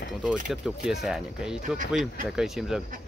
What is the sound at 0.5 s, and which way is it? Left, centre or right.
Speech, centre.